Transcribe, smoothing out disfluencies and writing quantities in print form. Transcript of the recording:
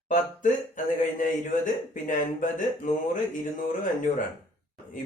10, അത് കഴിഞ്ഞാൽ 20, പിന്നെ 50, 100, 200, 500 ആണ്.